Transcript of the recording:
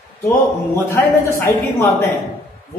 तो मुआई थाई में जो साइड किक मारते हैं।